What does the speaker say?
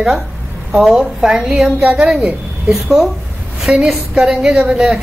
और फाइनली हम क्या करेंगे, इसको फिनिश करेंगे। जब